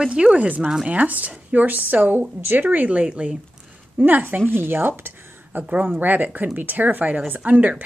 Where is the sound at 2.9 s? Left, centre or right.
Right.